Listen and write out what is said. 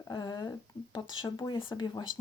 potrzebuję sobie właśnie.